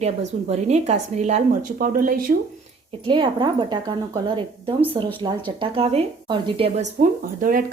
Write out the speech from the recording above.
Table spoon ભરીને કાશ્મીરી લાલ મરચું powder લઈશું, એટલે આપણા બટાકાનો કલર એકદમ સરસ લાલ ચટાક આવે. અડધી ટેબલ સ્પૂન હળદર એડ.